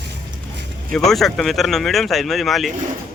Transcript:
हे बघू शकता मित्रांनो, मीडियम साईजमध्ये माल आहे.